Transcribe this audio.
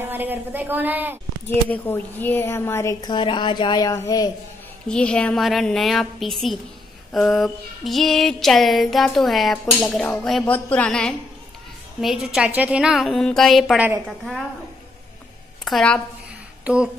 हमारे घर पता है कौन आया है? ये देखो, ये हमारे घर आज आया है। ये है हमारा नया पीसी। ये चलता तो है, आपको लग रहा होगा ये बहुत पुराना है। मेरे जो चाचा थे ना, उनका ये पड़ा रहता था खराब, तो।